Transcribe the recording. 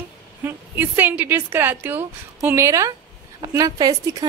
इससे इंट्रोड्यूस कराती हूँ। हुमेरा, अपना फेस दिखा।